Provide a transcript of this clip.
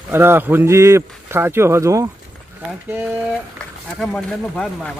અરે હુંજી થાચ્યો હજુ. કારણ કે આખા મંડળનો ભાગ.